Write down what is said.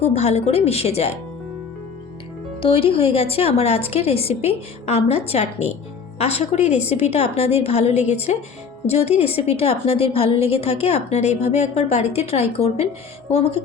খুব ভালো করে মিশে যায়। তৈরি হয়ে গেছে আমার আজকের রেসিপি আমড়ার চাটনি। আশা করি রেসিপিটা আপনাদের ভালো লেগেছে। যদি রেসিপিটা আপনাদের ভালো লেগে থাকে, আপনারা এইভাবে একবার বাড়িতে ট্রাই করবেন ও আমাকে।